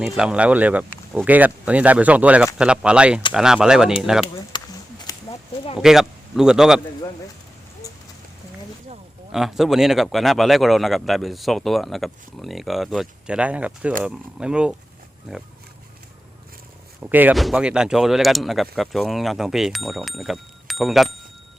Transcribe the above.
นี่ปลามันไหลวนเร็วครับโอเคครับตอนนี้ได้ไปสองตัวแล้วครับสำหรับปลาไหลปลาหน้าปลาไหลวันนี้นะครับ โอเคครับลูกกับตัวครับ อ่ะสำหรับวันนี้นะครับการหน้าปลาไหลของเรานะครับได้ไปสองตัวนะครับวันนี้ก็ตัวจะได้นะครับถือว่าไม่รู้นะครับ โอเคครับฝากติดตามชมด้วยแล้วกันนะครับกับช่องยังทองพี่หมดนะครับขอบคุณครับ